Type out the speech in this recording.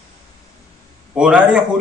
Ωράρια.